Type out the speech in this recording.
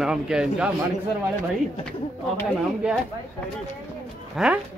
नाम क्या है इनका? मानकसर वाले भाई, आपका नाम क्या है? हैं?